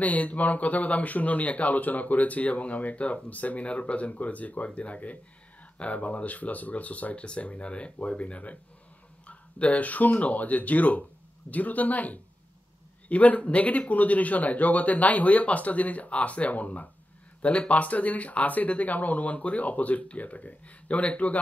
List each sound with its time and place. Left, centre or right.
0.0 s speech: left